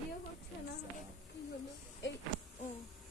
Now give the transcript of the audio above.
ইয়ে হচ্ছে না, কি হলো এই? ও।